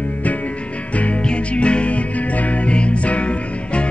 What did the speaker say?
Can't you read the writings on the wall?